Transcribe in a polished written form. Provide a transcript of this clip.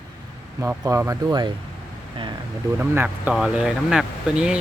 มกมาด้วย มาดูน้ำหนักต่อเลยน้ำหนักตัวนี้